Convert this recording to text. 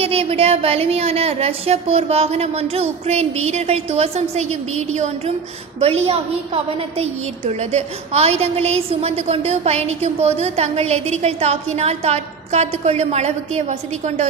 விட வலிமையான ரஷ்ய போர் வாகனம் ஒன்று உக்ரைன் வீரர்கள் துவசம் செய்யும் வீடியோ ஒன்றும் வெளியாகி கவனத்தை ஈர்த்துள்ளது. ஆயுதங்களை சுமந்து கொண்டு பயணிக்கும் போது தங்கள் எதிரிகள் தாக்கினால் தற்காத்துக் கொள்ளும் அளவுக்கே வசதி கொண்ட.